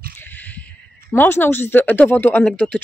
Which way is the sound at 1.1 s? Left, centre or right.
Left.